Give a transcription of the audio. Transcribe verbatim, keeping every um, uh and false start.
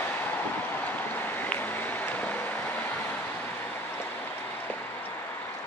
(no speech)